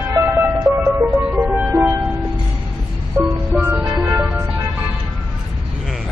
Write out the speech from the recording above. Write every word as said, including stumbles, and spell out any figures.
(no speech)